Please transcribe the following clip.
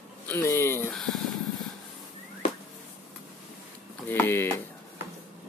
Nih. Nih.